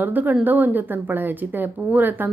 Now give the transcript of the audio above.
अर्द कण दवरून जाता पळयाची तें पुराय.